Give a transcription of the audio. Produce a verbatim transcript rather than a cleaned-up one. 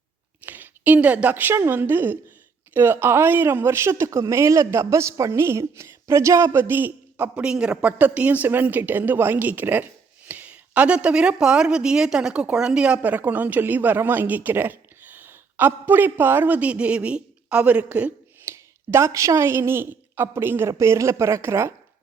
இந்த தக்ஷன் வந்து ஆயிரம் வருஷத்துக்கு மேலே தபஸ் பண்ணி பிரஜாபதி அப்படிங்கிற பட்டத்தையும் சிவன்கிட்டேருந்து வாங்கிக்கிறார். அதை தவிர பார்வதியே தனக்கு குழந்தையாக பிறக்கணும்னு சொல்லி வரம் வாங்கிக்கிறார். அப்படி பார்வதி தேவி அவருக்கு தாக்ஷாயினி அப்படிங்கிற பேரில் பிறக்கிறா.